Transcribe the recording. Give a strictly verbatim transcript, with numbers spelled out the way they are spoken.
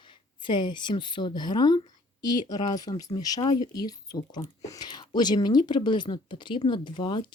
Це сімсот грам, і разом змішаю із цукром. Отже, мені приблизно потрібно два.